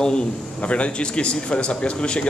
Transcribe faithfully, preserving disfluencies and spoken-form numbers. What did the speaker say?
Na verdade, eu tinha esquecido de fazer essa peça quando eu cheguei.